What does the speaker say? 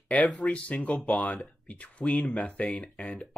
Every single bond between methane and